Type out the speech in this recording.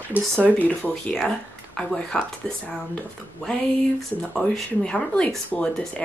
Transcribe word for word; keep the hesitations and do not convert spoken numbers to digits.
It is so beautiful here. I woke up to the sound of the waves and the ocean. We haven't really explored this area.